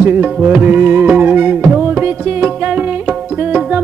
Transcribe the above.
چې خورې. لوبې چې کوې.